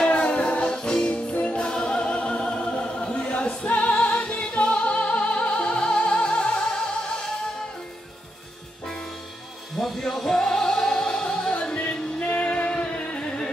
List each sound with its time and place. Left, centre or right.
0.0 s music: left
1.6 s choir: centre
9.8 s music: centre